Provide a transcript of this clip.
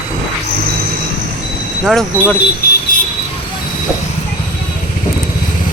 నడు ముంగడికి.